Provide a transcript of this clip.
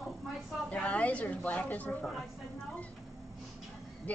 Their eyes are as black as their fur.